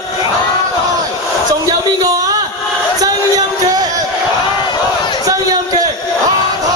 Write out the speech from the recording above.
仲有邊個啊？曾蔭權，曾蔭權。